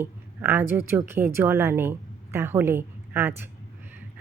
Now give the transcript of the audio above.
আজও চোখে জল আনে, তাহলে আজ।